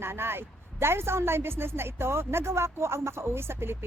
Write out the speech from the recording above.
Nanay. Dahil sa online business na ito, nagawa ko ang makauwi sa Pilipinas.